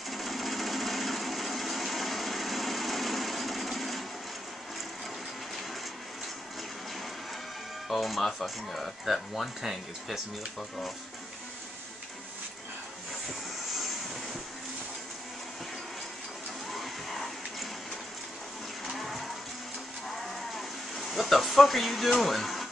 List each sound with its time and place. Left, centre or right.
0.1 s sewing machine: centre
7.9 s speech: centre
16.7 s water: centre
18.9 s livestock: centre
20.5 s a sound: centre